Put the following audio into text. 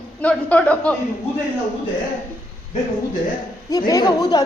ನೋಡು ನೋಡು. ಇದು ಊದೇ ಇಲ್ಲ, ಊದೆ, ಬೇಗ ಊದೆ. ಏ, ಬೇಗ ಊದು.